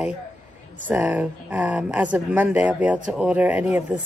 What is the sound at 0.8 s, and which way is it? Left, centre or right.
Speech, centre.